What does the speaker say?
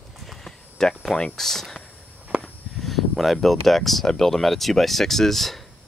Deck planks. When I build decks, I build them out of 2x6s.